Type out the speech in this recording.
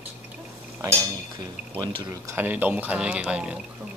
아니, 그 원두를 너무 가늘게 갈면. 그런.